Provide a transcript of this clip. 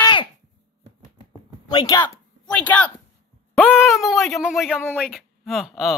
Wake up! Wake up! Oh, I'm awake, I'm awake, I'm awake. Oh.